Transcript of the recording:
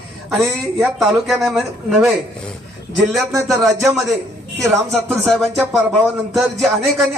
आणि या तालुक्याने नव्हे, जिल्ह्यात नाही तर राज्यामध्ये की राम सातपुते साहेबांच्या पराभवानंतर जे अनेकांनी.